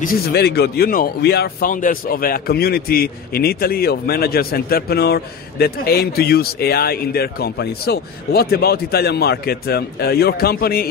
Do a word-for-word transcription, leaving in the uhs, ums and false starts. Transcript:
This is very good. You know, we are founders of a community in Italy of managers and entrepreneurs that aim to use A I in their company. So, what about Italian market? Um, uh, your company